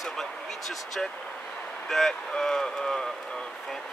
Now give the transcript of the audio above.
But we just checked that from.